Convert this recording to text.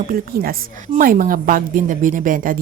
Pilipinas. May mga bag din na binebenta.